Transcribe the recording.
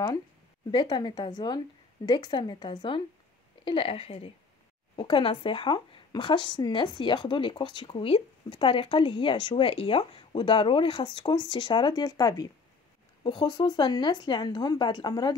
Bétaméthasone، dexaméthasone إلى اخره. وكنصيحه، ما خاصش الناس ياخذوا les corticoïdes بطريقة اللي هي عشوائية، وضروري خاص تكون استشاره ديال الطبيب، وخصوصا الناس اللي عندهم بعض الأمراض.